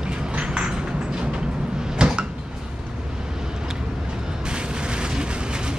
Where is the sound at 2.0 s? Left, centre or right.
Right.